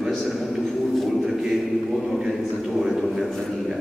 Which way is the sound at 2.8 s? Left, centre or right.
Centre.